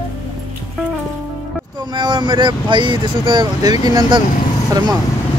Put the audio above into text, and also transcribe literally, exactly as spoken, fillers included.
तो मैं और मेरे भाई जैसे तो देवकी नंदन शर्मा।